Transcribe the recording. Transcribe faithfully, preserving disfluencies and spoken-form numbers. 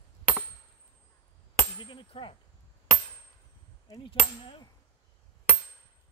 Is it going to crack? Anytime now?